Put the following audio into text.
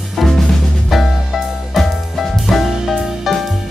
(no speech)